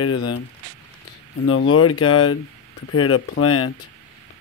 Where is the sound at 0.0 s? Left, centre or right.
Left.